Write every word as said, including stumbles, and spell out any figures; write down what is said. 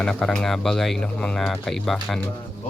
Nakarang nga bagay, no, mga kaibahan.